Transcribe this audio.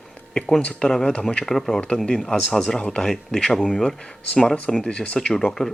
69व्या धम्मचक्र प्रवर्तन दिन आज साजरा होत आहे. दीक्षाभूमीवर स्मारक समितीचे सचिव डॉक्टर.